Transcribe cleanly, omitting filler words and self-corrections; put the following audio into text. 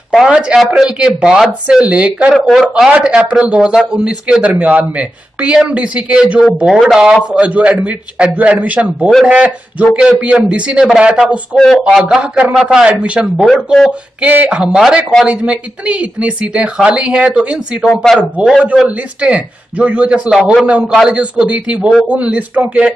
5 अप्रैल के बाद से लेकर और 8 अप्रैल 2019 के दरमियान में पीएमडीसी के जो बोर्ड ऑफ जो एडमिशन बोर्ड है, जो कि पीएमडीसी ने बनाया था, उसको आगाह करना था एडमिशन बोर्ड को कि हमारे कॉलेज में इतनी इतनी सीटें खाली हैं, तो इन सीटों पर वो जो लिस्टें जो यूएचएस लाहौर ने उन कॉलेजेस को दी थी, वो उन लिस्टों के।